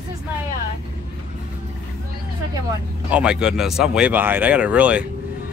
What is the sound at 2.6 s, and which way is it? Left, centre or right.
Speech, centre.